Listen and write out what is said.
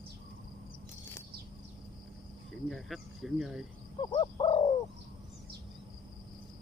เสียงใหญ่ครับ เสียงใหญ่